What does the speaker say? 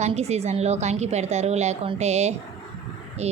కంకి సీజన్లో కంకి పెడతారు, లేకుంటే.